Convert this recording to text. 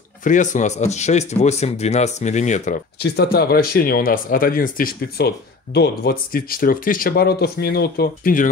Фрез у нас от 6, 8, 12 мм. Частота вращения у нас от 11500 до 24 тысяч оборотов в минуту. Шпиндель у